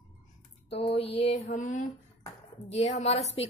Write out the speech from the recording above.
तो ये हमारा स्पीकर।